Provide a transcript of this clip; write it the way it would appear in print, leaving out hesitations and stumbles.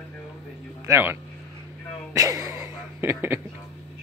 That one.